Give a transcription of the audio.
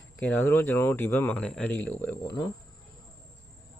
ကဲဒါဆိုတော့ကျွန်တော်တို့ဒီဘက်မှာလည်းအဲ့ဒီလိုပဲပေါ့နော်။